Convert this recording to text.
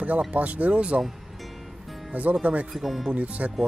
Aquela parte da erosão. Mas olha como é que ficam bonitos os recortes.